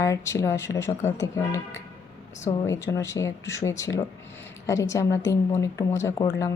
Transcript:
Tired ছিল আসলে সকাল থেকে অনেক, সো এর জন্য সে একটু শুয়েছিল। আর এই যে আমরা তিন বোন একটু মজা করলাম।